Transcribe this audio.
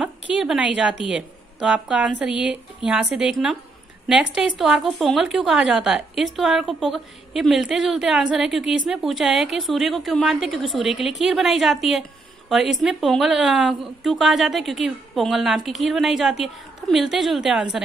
खीर बनाई जाती है। तो आपका आंसर ये यहाँ से देखना। नेक्स्ट है, इस त्योहार को पोंगल क्यों कहा जाता है? इस त्योहार को पोंगल, ये मिलते जुलते आंसर है क्योंकि इसमें पूछा है कि सूर्य को क्यों मानते हैं, क्योंकि सूर्य के लिए खीर बनाई जाती है। और इसमें पोंगल क्यों कहा जाता है, क्योंकि पोंगल नाम की खीर बनाई जाती है। तो मिलते जुलते आंसर है।